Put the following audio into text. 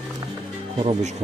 Коробочка.